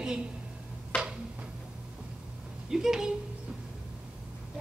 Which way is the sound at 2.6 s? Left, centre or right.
Centre.